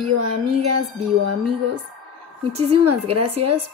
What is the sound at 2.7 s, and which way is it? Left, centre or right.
Speech, right.